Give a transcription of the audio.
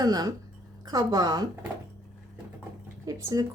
Kabağım. Hepsini.